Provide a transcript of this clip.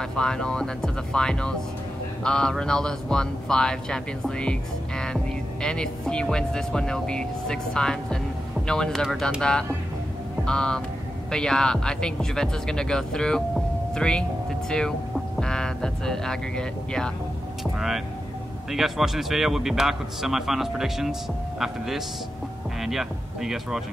Final and then to the finals. Ronaldo has won 5 Champions Leagues, and if he wins this one, it'll be 6 times, and no one has ever done that. But yeah, I think Juventus is gonna go through 3-2, and that's it, aggregate. Yeah. All right. Thank you guys for watching this video. We'll be back with the semifinals predictions after this. And yeah, thank you guys for watching.